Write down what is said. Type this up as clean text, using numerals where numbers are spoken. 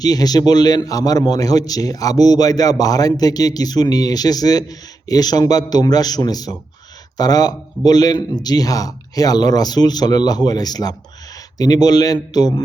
হেসে বললেন, আমার মনে হচ্ছে আবু উবাইদা বাহরাইন থেকে কিছু নিয়ে এসেছে, এ সংবাদ তোমরা শুনেছ। তারা বললেন, জি হ্যাঁ, হে আল্লাহ রাসূল সাল্লাল্লাহু আলাইহি ইসলাম। তিনি বললেন,